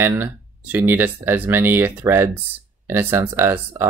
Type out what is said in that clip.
N, so you need as many threads in a sense as